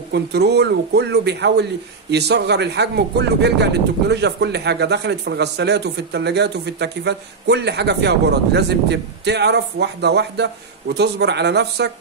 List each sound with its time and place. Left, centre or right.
0.1 s a man's voice: right